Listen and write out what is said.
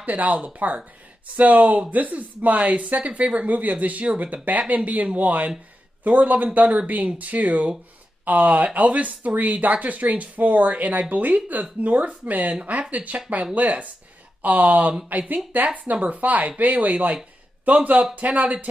It out of the park. So this is my second favorite movie of this year, with the Batman being 1, Thor Love and Thunder being 2, Elvis 3, Doctor Strange 4, and I believe The Northman, I have to check my list. I think that's number 5. But anyway, like, thumbs up, 10 out of